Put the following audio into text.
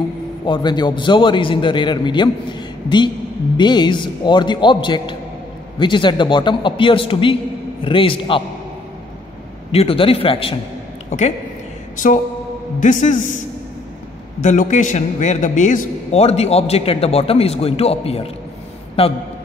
Or when the observer is in the rarer medium, the base or the object which is at the bottom appears to be raised up due to the refraction. Okay, so this is the location where the base or the object at the bottom is going to appear. Now